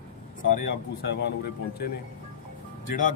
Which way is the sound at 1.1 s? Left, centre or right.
Left.